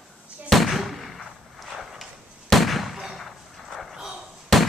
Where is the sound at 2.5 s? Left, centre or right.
Centre.